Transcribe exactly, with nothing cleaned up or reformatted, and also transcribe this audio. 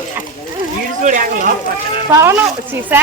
Pawan.